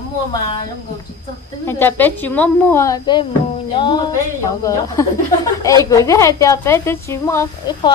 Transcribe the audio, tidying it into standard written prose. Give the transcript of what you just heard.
Mua mà trong cầu chỉ cho tứ. Hay cho bé chỉ mua mua bé mua nhỏ. Ê, cũng hai cho bé tôi chỉ mua.